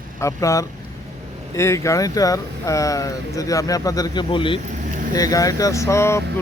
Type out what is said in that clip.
আপনার এই গাড়িটার যদি আমি আপনাদেরকে বলি, এই গাড়িটার সবগুলো।